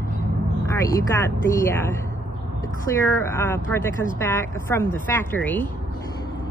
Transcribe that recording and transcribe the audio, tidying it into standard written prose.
All right, you've got the clear part that comes back from the factory.